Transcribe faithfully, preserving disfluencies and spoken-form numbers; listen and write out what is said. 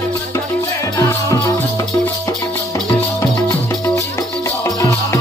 (no speech)